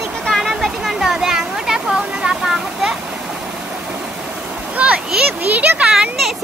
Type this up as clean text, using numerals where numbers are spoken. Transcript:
കാണാൻ പറ്റുന്നുണ്ടോ? അതെ, അങ്ങോട്ടാ പോകുന്നത് ആ ഭാഗത്ത്. ഈ വീഡിയോ കാണുന്നേ.